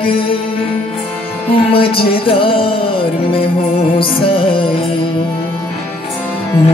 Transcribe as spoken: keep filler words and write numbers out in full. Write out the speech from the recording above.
मझदार में हूँ साईं।